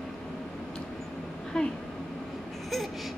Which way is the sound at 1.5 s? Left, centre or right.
Centre.